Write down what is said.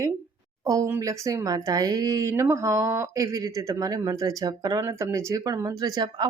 ઓમ લક્ષ્મી માતાએ નમઃ. એવી રીતે તમારે મંત્ર જપ કરવાનો. તમને જે પણ મંત્ર જપ.